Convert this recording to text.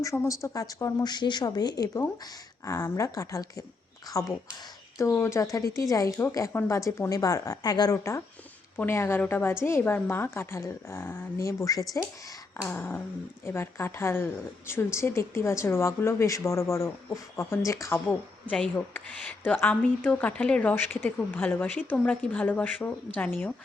সমস্ত কাজকর্ম শেষ হবে এবং আমরা কাঁঠাল খাবো। তো যথারীতি যাই হোক, এখন বাজে 10:45, 10:45 বাজে। এবার মা কাঁঠাল নিয়ে বসেছে, এবার কাঁঠাল ছুলছে। দেখতেই পাচ্ছ রোয়াগুলো বেশ বড় বড়, উফ কখন যে খাবো। যাই হোক, তো আমি তো কাঁঠালের রস খেতে খুব ভালোবাসি, তোমরা কি ভালোবাসো জানিও।